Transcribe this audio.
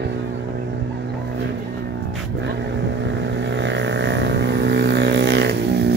(no speech)